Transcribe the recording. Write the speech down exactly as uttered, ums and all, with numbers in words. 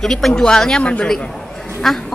Jadi penjualnya membeli. Ah.